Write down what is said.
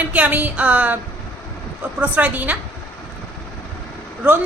আমি প্রশ্রয় দিই না।